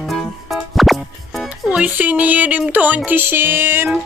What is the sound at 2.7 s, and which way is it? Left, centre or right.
Speech, right.